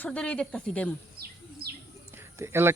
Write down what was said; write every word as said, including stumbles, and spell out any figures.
ধরেই দেখতাছি ডেম। তো এলাকা।